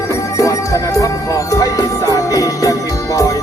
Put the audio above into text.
วัฒนธรรมของไทยอีสานนี่อย่าถิ่มปล่อย